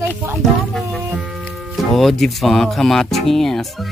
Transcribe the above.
Guys, so ang dami. Oh, di ba? Kamatis.